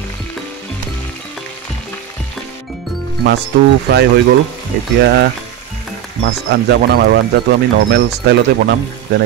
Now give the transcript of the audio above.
মাছটো ফ্ৰাই হৈ গ'ল। এতিয়া মাছ আঞ্জা বনাম আৰু আঞ্জাটো আমি নৰ্মেল ষ্টাইলতে বনাম, যেনে।